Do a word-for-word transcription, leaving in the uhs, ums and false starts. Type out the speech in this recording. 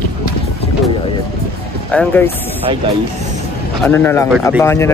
Si Kuya, ayan. Ayan guys. Hi guys. Ano na lang, abangan nyo na.